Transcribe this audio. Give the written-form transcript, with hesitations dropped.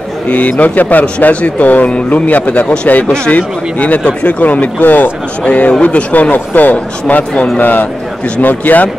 Η Nokia παρουσιάζει τον Lumia 520, είναι το πιο οικονομικό Windows Phone 8 smartphone της Nokia.